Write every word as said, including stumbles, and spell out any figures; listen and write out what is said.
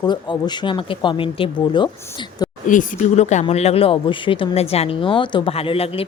করে অবশ্যই আমাকে কমেন্টে বলো। তো রেসিপিগুলো কেমন লাগলো অবশ্যই তোমরা জানিও। তো ভালো লাগলে।